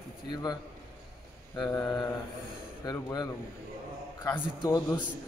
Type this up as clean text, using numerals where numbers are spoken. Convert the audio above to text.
Competitiva. Pero bueno, casi todos.